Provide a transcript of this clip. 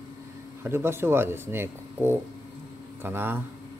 貼る場所はですね、ここかな。